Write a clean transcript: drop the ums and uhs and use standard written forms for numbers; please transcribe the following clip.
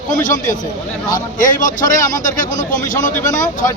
Commission দিয়েছে। আর এই বছরে আমাদেরকে কোনো কমিশনও দিবে না। 6।